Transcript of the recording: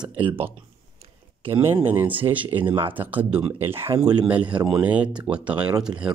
البطن. كمان ما ننساش ان مع تقدم الحمل كل ما الهرمونات والتغيرات.